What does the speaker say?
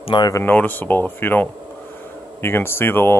Not even noticeable if you don't. You can see the little